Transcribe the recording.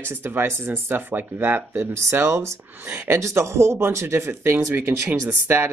Nexus devices and stuff like that themselves, and just a whole bunch of different things where you can change the status.